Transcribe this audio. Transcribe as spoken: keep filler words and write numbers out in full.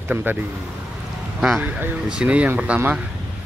Hitam tadi. Nah, di sini yang pertama.